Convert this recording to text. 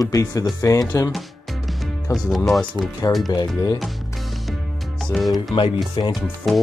Would be for the Phantom. Comes with a nice little carry bag there. So maybe Phantom 4.